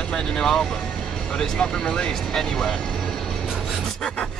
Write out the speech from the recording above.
Made a new album, but it's not been released anywhere.